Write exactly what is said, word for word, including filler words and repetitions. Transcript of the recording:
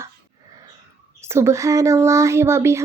സുബ്ഹാനല്ലാഹി.